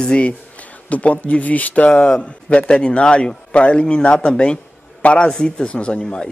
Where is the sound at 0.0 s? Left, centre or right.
Left.